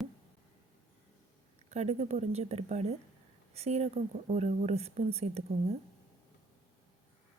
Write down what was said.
கடுகு பொரிஞ்ச பிற்பாடு சீரகம் ஒரு ஸ்பூன் சேர்த்துக்கோங்க.